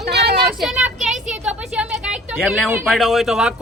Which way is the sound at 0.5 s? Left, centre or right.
Centre.